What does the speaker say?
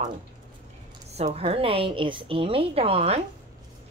So her name is Emmy Dawn.